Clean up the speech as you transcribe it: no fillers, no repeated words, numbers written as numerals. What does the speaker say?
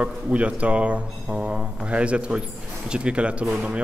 Úgy adta a helyzet, hogy kicsit ki kellett tolódnom.